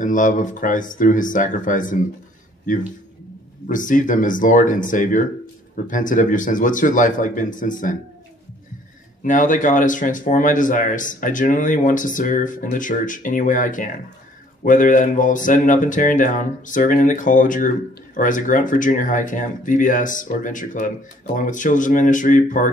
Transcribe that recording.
And love of Christ through his sacrifice, and you've received him as Lord and Savior, repented of your sins. What's your life like been since then? Now that God has transformed my desires, I genuinely want to serve in the church any way I can, whether that involves setting up and tearing down, serving in the college group, or as a grunt for junior high camp, VBS, or Adventure Club, along with children's ministry, park.